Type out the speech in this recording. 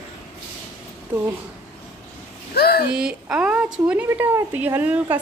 तो ये छुओ नहीं बेटा, तो ये हल्का।